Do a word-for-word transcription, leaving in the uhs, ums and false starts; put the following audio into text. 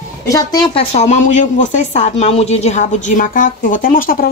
Eu já tenho, pessoal, uma mudinha, como vocês sabem, uma mudinha de rabo de macaco, que eu vou até mostrar pra